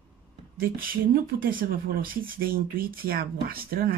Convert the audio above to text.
Deci nu puteți să vă folosiți de intuiția voastră în